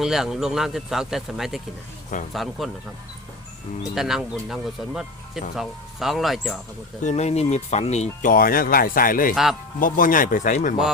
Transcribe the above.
เรื่องลุงน้ำ12แต่สมัยตะกี้นะครับ สอนคนนะครับ แต่นางบุญนางกุศลหมด12 200จอครับเมื่อคืน คือในนิมิตฝันนี่จอเนี่ยไล่ใส่เลย ครับ บ่ง่ายไปไสแมันบ่